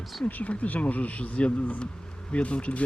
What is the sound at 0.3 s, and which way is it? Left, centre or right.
Speech, left.